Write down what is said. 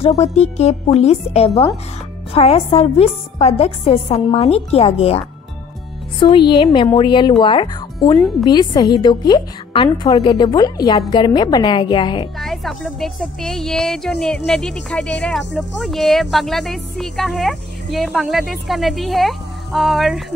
राष्ट्रपति के पुलिस एवं फायर सर्विस पदक से सम्मानित किया गया। सो ये मेमोरियल वार उन वीर शहीदों की अनफॉरगेटेबल यादगार में बनाया गया है। गाइस आप लोग देख सकते हैं ये जो नदी दिखाई दे रहा है आप लोग को, ये बांग्लादेशी का है, ये बांग्लादेश का नदी है। और